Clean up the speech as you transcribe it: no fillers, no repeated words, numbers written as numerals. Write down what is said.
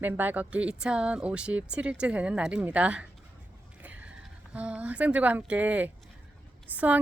맨발 걷기 2057일째 되는 날입니다. 학생들과 함께 수학.